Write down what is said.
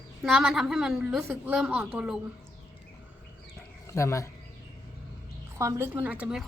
น้ำมันทำให้มันรู้สึกเริ่มอ่อนตัวลง ได้ไหม ความลึกมันอาจจะไม่